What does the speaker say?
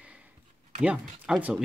Ja, also.